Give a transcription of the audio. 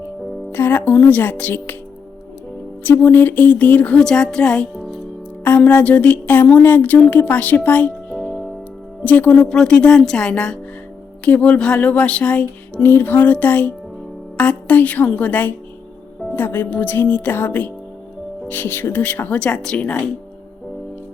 তারা অনুযাত্রিক। জীবনের এই দীর্ঘ যাত্রায় আমরা যদি এমন একজনকে পাশে পাই যে কোনো প্রতিদান চায় না, কেবল ভালোবাসায়, নির্ভরতায়, আত্মায় সঙ্গ দেয়, তবে বুঝে নিতে হবে সে শুধু সহযাত্রী নয়।